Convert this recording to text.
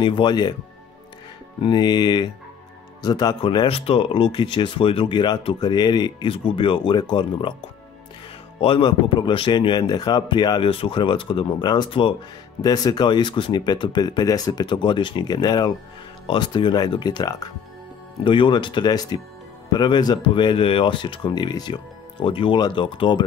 Ni volje, ni za tako nešto, Lukić je svoj drugi rat u karijeri izgubio u rekordnom roku. Odmah po proglašenju NDH prijavio se u Hrvatsko domobranstvo, gde se kao iskusni 55-godišnji general ostavio najdublji trag. Do juna 1941. zapovedao je Osječkom divizijom. Od jula do oktobra.